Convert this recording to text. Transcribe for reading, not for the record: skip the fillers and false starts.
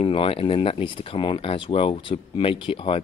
Light, and then that needs to come on as well to make it high.